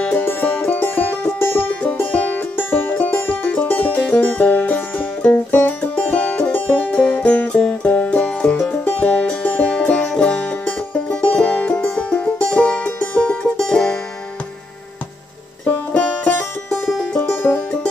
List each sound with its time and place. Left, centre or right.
0.2 s music: left; by 13.9 s centre
15.9 s music: centre
16.8 s music: centre
17.3 s music: left